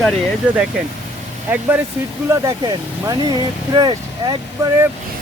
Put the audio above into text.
গাড়ি। এই যে দেখেন, একবারে সিটগুলো দেখেন, মানে ফ্রেশ একবারে।